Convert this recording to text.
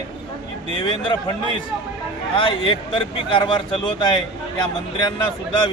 की देवेंद्र फडणवीस हा एकतर्फी कारभार चालवत आहे. या मंत्र्यांना सुद्धा.